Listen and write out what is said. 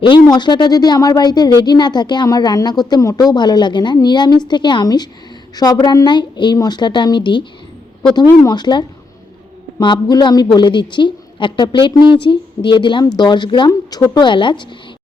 এই মশলাটা যদি আমার বাড়িতে রেডি না থাকে, আমার রান্না করতে মোটেও ভালো লাগে না। নিরামিষ থেকে আমিষ সব রান্নায় এই মশলাটা আমি দিই। প্রথমেই মশলার মাপগুলো আমি বলে দিচ্ছি। একটা প্লেট নিয়েছি, দিয়ে দিলাম 10 গ্রাম ছোটো এলাচ।